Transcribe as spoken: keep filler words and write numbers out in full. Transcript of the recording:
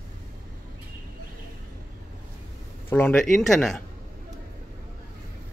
From the internet.